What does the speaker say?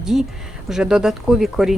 Вже додаткові корінці.